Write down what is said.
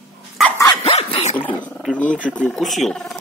Блин, ты меня чуть не укусил.